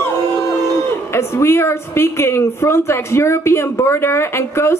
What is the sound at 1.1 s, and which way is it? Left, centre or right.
A woman's voice, left.